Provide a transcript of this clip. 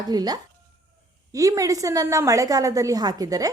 ಆಗಲಿಲ್ಲ. ಈ ಮೆಡಿಸಿನನ್ನು ಮಳೆಗಾಲದಲ್ಲಿ ಹಾಕಿದರೆ.